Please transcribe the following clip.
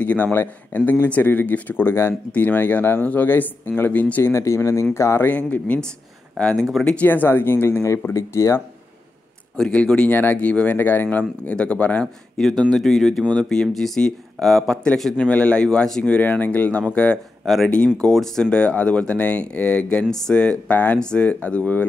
നമ്മളെ എന്തെങ്കിലും ചെറിയൊരു ഗിഫ്റ്റ് കൊടുക്കാൻ തീരുമാനിക്കുന്നുണ്ടായിരുന്നു. സോ ഗൈസ്, നിങ്ങൾ വിൻ ചെയ്യുന്ന ടീമിനെ നിങ്ങൾക്ക് അറിയെങ്കിൽ, മീൻസ് നിങ്ങൾക്ക് പ്രിഡിക്റ്റ് ചെയ്യാൻ സാധിക്കുമെങ്കിൽ നിങ്ങൾ പ്രിഡിക്റ്റ് ചെയ്യുക. ഒരിക്കൽ കൂടി ഞാൻ ആ ഗീവ് അവേന്റെ കാര്യങ്ങളും ഇതൊക്കെ പറയാം. 21 to 23 PMGC 10 ലക്ഷത്തിന് മേലെ ലൈവ് വാച്ചിങ് വരികയാണെങ്കിൽ നമുക്ക് റെഡീം കോഡ്സ് ഉണ്ട്, അതുപോലെ തന്നെ ഗൺസ്, പാൻസ്, അതുപോലെ.